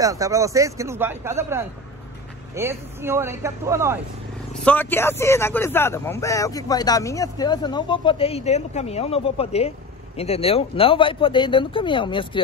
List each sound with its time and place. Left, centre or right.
0.0 s speech: centre
4.6 s speech: centre